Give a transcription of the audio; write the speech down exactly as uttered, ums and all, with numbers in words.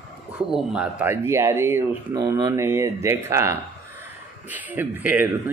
वो माता जी आ रही, उसने उन्होंने ये देखा कि भेरू।